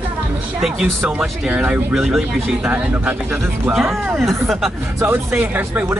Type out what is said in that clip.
Thank you so much, Darren. I really, really appreciate that. I know Patrick does as well. Yes. So I would say Hairspray would